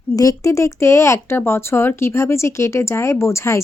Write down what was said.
দেখতে দেখতে একটা বছর কিভাবে যে কেটে যায় বোঝাই।